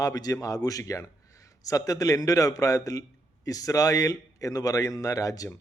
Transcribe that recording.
വിജയം ആഘോഷിക്കുകയാണ്. സത്യത്തിൽ എൻ്റെ ഒരു അഭിപ്രായത്തിൽ ഇസ്രായേൽ എന്ന് പറയുന്ന രാജ്യം.